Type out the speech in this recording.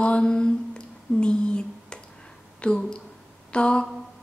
Don't need to talk.